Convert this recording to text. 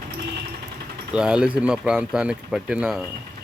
రాయలసీమ ప్రాంతానికి పట్టిన.